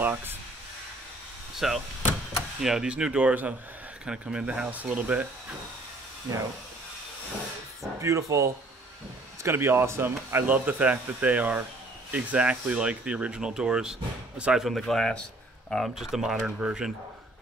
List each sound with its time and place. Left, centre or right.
0.0 s speech: right
1.6 s speech: centre
2.9 s speech: centre
6.3 s speech: right
8.0 s speech: right
9.4 s speech: right; by 14.7 s centre
14.7 s speech: centre
15.9 s speech: centre